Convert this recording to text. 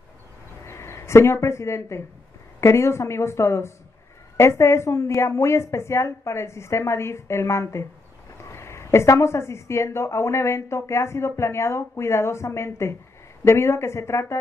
Señor presidente, queridos amigos todos, este es un día muy especial para el sistema DIF El Mante. Estamos asistiendo a un evento que ha sido planeado cuidadosamente, debido a que se trata